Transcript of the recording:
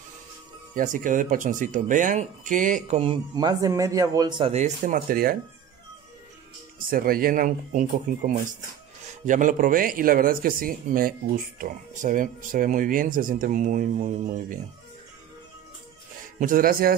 Y así quedó de pachoncito. Vean que con más de media bolsa de este material se rellena un cojín como este. Ya me lo probé y la verdad es que sí me gustó. Se ve muy bien, se siente muy, muy, muy bien. Muchas gracias.